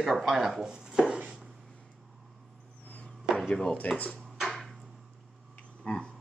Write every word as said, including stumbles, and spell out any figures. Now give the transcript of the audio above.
Take our pineapple and give it a little taste. Mm.